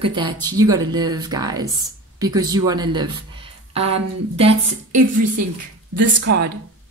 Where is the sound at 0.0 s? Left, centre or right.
Centre.